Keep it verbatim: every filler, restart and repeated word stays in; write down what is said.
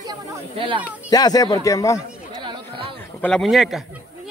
Ya sé por quién va. Por la muñeca.